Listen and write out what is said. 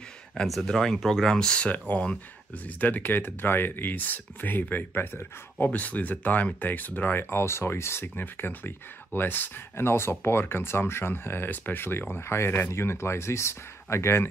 And the drying programs on this dedicated dryer is way, way better. Obviously, the time it takes to dry also is significantly less, and also power consumption, especially on a higher end unit like this, again,